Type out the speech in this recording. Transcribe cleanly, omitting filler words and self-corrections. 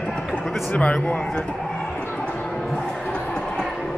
부딪히지 말고, 형제.